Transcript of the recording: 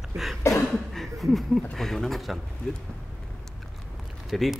Ada konconya Mas Jang. Jadi.